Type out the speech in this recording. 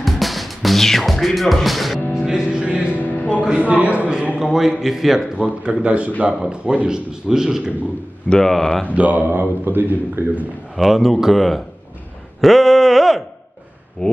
Гримерщика. Здесь еще есть интересный звуковой эффект. Вот когда сюда подходишь, ты слышишь, как бы... Да. Да, вот подойди ну-ка, я. А ну-ка.